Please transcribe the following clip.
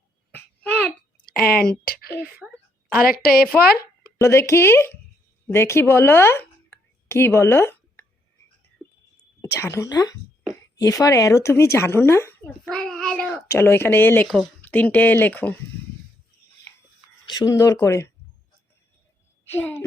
Hat. Ant. আর একটা A for বলো দেখি, দেখি বলো, কি বলো? জানো না? A for arrow তুমি জানো না? A for arrow. চলো, এখানে এ লেখো, তিনটে এ লেখো সুন্দর করে।